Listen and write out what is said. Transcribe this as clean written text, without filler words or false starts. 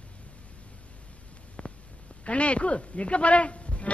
கண்ணே, எங்க போற?